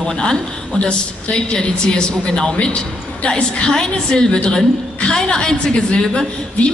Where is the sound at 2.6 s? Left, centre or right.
Left.